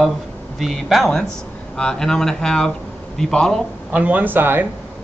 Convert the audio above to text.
Of the balance, and I'm going to have the bottle on one side.